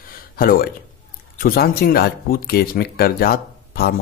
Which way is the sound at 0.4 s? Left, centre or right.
Left.